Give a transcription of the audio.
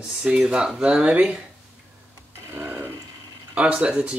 See that there maybe? I've selected to